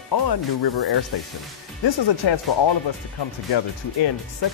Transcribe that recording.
On New River Air Station. This is a chance for all of us to come together to end